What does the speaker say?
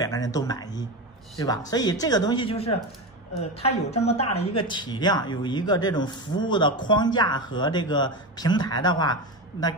个人都满意，对吧？所以这个东西就是，它有这么大的一个体量，有一个这种服务的框架和这个平台的话，那。